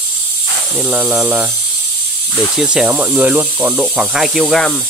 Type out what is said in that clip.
Nên là để chia sẻ với mọi người luôn, còn độ khoảng 2 kg.